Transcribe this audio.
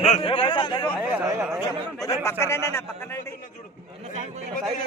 పక్కనండి.